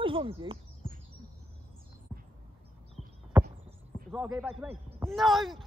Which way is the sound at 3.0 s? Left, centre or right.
Centre.